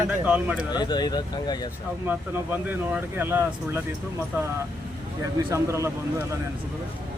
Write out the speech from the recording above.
ಕಾಲ್ ಮಾಡಿದಾರೆ. 5 5 ಹಂಗಾಗ್ಯದ ಸರ್. ಅವಾಗ ಮತ್ತು ನಾವು ಬಂದು ನೋಡೋಕೆ ಎಲ್ಲ ಸುಳ್ಳದಿತ್ತು. ಮತ್ತು ಅಗ್ನಿಶಾಮಕರೆಲ್ಲ ಬಂದು ಎಲ್ಲ ನೆನೆಸಿದ್ರು.